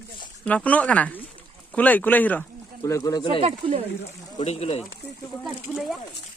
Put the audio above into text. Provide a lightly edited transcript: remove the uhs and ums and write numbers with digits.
ᱱᱚᱣᱟ ᱯᱟᱹᱱᱩᱜ ᱠᱟᱱᱟ? ᱠᱩᱞᱟᱹᱭ, ᱠᱩᱞᱟᱹᱭ ᱦᱤᱨᱳ᱾ ᱠᱩᱞᱟᱹᱭ, ᱠᱩᱞᱟᱹᱭ, ᱠᱩᱞᱟᱹᱭ᱾ ᱦᱩᱰᱤᱧ ᱠᱩᱞᱟᱹᱭ᱾